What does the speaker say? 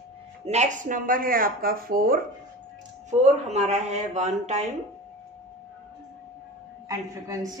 Next number है आपका 4। 4 हमारा है 1 time and frequency.